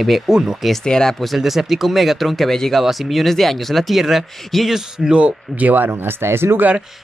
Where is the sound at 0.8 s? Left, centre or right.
Centre.